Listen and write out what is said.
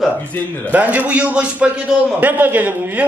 150 lira. Bence bu yılbaşı paketi olmamış. Ne paketi bu biliyor